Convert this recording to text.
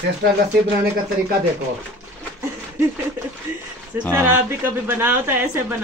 Sister लस्सी बनाने का तरीका देखो। सिस्टर आप भी कभी बनाओ तो ऐसे बना।